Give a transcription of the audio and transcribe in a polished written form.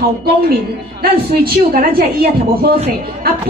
好公民，咱随手共咱这椅仔贴无好势，啊。